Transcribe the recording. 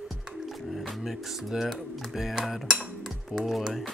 And mix that bad boy.